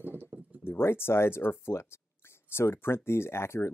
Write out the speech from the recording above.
The right sides are flipped. So to print these accurately,